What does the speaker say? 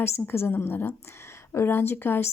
Dersin kazanımları. Öğrenci karşısında.